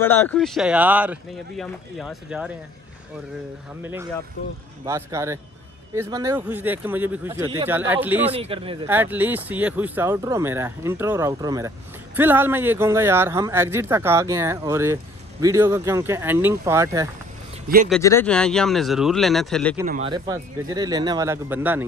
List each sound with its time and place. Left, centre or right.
0.0 s speech: centre
3.8 s speech: centre
8.3 s speech: centre
8.8 s speech: centre
17.8 s speech: centre
20.1 s speech: centre